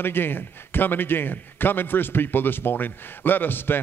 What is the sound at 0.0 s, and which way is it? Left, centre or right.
A man's voice, left.